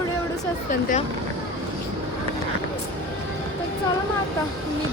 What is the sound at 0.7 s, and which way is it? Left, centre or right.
Speech, left.